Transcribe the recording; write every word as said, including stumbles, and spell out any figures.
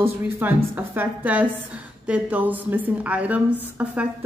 Those refunds affect us? Did those missing items affect